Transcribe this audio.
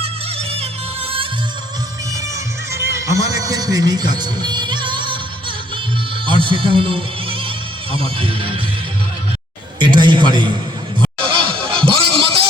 আমার একটাই প্রেমিক আছে, আর সেটা হলো আমার দেশ। এটাই পারে। ভারত মাতা।